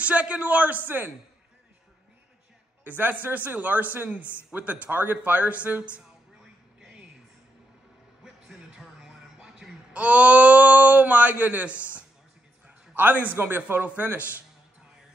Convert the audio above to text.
And Larson. Is that seriously Larson's with the Target fire suit? Oh my goodness. I think it's going to be a photo finish.